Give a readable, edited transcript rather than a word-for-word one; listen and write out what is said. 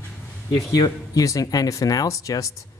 If you're using anything else, just